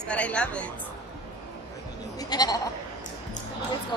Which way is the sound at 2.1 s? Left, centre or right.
Centre.